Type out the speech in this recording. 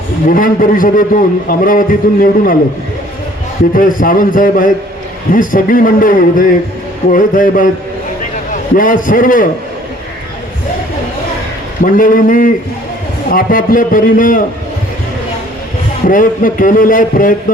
विधान परिषदेतून अमरावतीतून निवडून आले. तिथे सावंतसाहेब आहेत, ही सगळी मंडळी, इथे कोळे साहेब आहेत, या सर्व मंडळींनी आपापल्या परीनं प्रयत्न केलेला आहे, प्रयत्न.